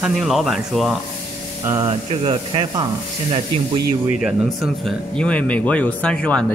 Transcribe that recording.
餐厅老板说，这个开放现在并不意味着能生存，因为美国有30万的。